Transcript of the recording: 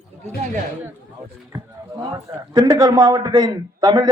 திண்டுக்கல் மாவட்டத்தின் தமிழ்.